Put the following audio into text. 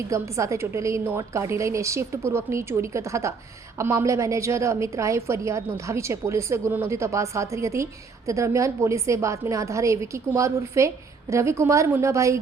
ગમ સાથે ચોટેલી નોટ કાઢી લઈને શિફ્ટ પૂર્વકની ચોરી કરતા હતા. આ મામલે મેનેજર અમિત રાયે ફરિયાદ નોંધાવી છે. પોલીસે ગુનો નોંધી તપાસ હાથ ધરી હતી. તે દરમિયાન પોલીસે બાતમીના આધારે વિકીકુમાર ઉર્ફે રવિકુમાર મુન્નાભાઈ.